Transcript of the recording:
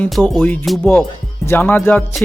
ওই যুবক। জানা যাচ্ছে।